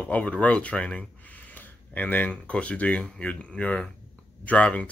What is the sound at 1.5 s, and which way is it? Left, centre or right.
Speech, left.